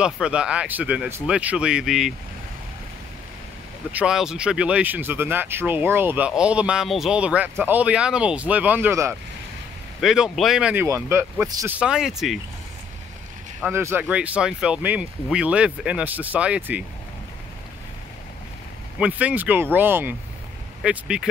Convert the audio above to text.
Suffer that accident. It's literally the trials and tribulations of the natural world that all the mammals, all the reptiles, all the animals live under that. They don't blame anyone. But with society, and there's that great Seinfeld meme, we live in a society. When things go wrong, it's because